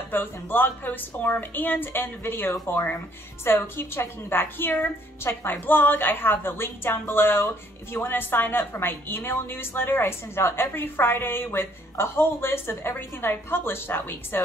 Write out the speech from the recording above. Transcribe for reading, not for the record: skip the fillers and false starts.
Both in blog post form and in video form. So keep checking back here, check my blog. I have the link down below. If you want to sign up for my email newsletter, I send it out every Friday with a whole list of everything that I published that week. So